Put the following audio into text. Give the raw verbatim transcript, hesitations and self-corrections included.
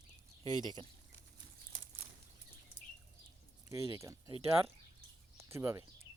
এই দেখেন, এই দেখেন, এটার কীভাবে।